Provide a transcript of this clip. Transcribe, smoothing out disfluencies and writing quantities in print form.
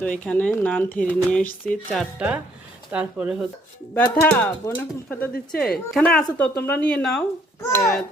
তো এখানে নান থ্রি নিয়ে এসেছি 4টা। তারপরে হচ্ছে ব্যথা বোনে ব্যথা দিচ্ছে, এখানে আছে তো তোমরা নিয়ে নাও।